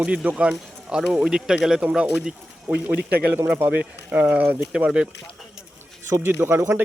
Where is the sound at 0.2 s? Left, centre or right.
Right.